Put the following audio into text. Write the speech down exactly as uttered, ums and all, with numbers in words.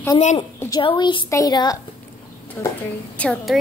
And then Joey stayed up Till three. Till three.